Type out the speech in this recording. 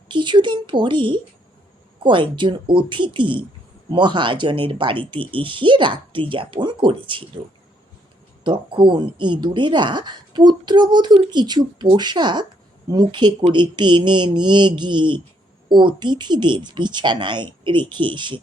কিছুদিন পরে কয়েকজন অতিথি মহাজনের বাড়িতে এসে রাত্রি যাপন করেছিল। তখন ইঁদুরেরা পুত্রবধূর কিছু পোশাক মুখে করে টেনে নিয়ে গিয়ে অতিথিদের বিছানায় রেখে এসেছে।